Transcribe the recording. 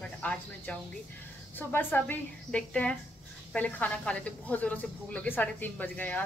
But आज मैं जाऊंगी। सो बस अभी देखते हैं, पहले खाना खा लेते हैं, बहुत ज़ोरों से भूख लगी, 3:30 बज गए यार।